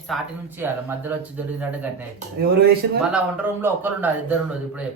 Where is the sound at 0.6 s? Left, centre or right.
Centre.